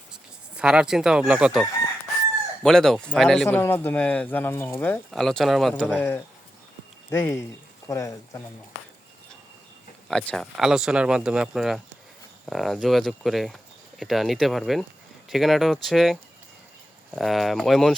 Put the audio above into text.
ছাড়ার চিন্তা ভাবনা কত বলে দাও ফাইনালি। আলোচনার মাধ্যমে জানানো হবে। আলোচনার মাধ্যমে। তারপরে দেখি পরে জানানো। আচ্ছা, আলোচনার মাধ্যমে আপনারা যোগাযোগ করে এটা নিতে পারবেন। ঠিকানাটা হচ্ছে ময়মনসিংহ।